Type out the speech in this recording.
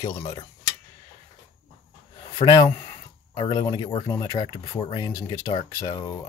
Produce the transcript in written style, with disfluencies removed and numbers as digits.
kill the motor. For now, I really want to get working on that tractor before it rains and gets dark, so